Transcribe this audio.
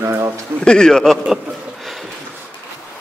יא.